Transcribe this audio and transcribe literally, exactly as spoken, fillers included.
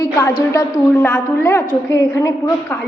এই কাজলটা তুল না তুললে না চোখে এখানে পুরো কালো।